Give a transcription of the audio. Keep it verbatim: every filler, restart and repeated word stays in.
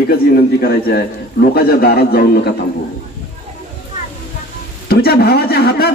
एकच विनंती करायची आहे, लोकांच्या दारात जाऊन नका थांबू. तुमच्या भावाच्या हातात.